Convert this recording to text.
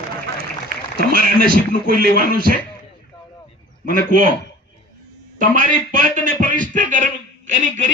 તમારા નસીબનું કોઈ લેવાનું છે? મને કહો. તમારી પદ ને પ્રતિષ્ઠા એની.